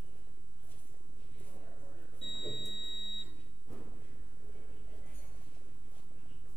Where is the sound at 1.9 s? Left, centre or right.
Centre.